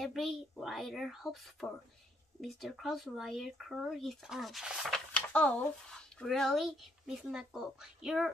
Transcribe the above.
Every writer hopes for. Mr. Crosswire curled his arm. Oh, really, Miss Michael? You're